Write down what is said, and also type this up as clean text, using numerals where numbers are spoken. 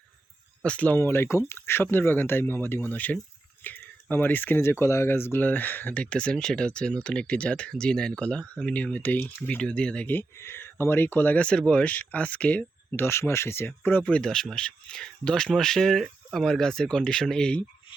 আসসালামু আলাইকুম, স্বপ্নের বাগান তাই মোহাম্মদ ইমন হোসেন। আমার স্ক্রিনে যে কলা গাছগুলো দেখতেছেন সেটা হচ্ছে নতুন একটি জাত G9 কলা। আমি নিয়মিতই ভিডিও দিয়ে থাকি। আমার এই কলা গাছের বয়স আজকে 10 মাস হয়েছে, পুরোপুরি 10 মাস। 10 মাসের আমার গাছের কন্ডিশন এই।